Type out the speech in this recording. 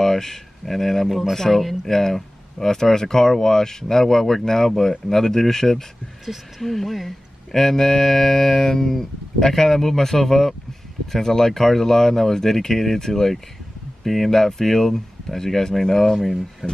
Wash, and then I moved myself. Volkswagen. Yeah, I started as a car wash, not where I work now, but in other dealerships. Just tell them where. And then I kind of moved myself up since I like cars a lot and I was dedicated to like being in that field, as you guys may know. I mean,